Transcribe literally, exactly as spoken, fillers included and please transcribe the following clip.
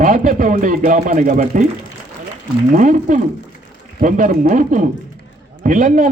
బాధ్యత ఉండే ఈ గ్రామాన్ని కాబట్టి మూర్ఖులు, కొందరు మూర్ఖులు తెలంగాణ.